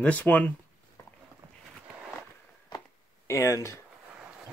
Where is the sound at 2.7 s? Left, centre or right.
Left.